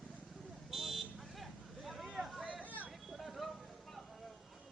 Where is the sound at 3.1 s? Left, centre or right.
Centre.